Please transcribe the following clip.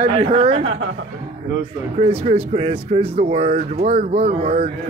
Have you heard? No, sir. Chris, Chris, Chris, Chris is the word, word, word, word.